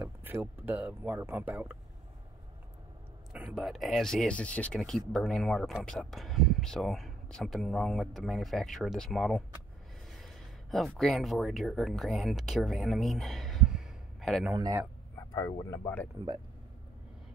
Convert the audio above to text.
The water pump out. But as is, it's just going to keep burning water pumps up. So something wrong with the manufacturer of this model of Grand Voyager, or Grand Caravan, I mean. Had I known that, I probably wouldn't have bought it, but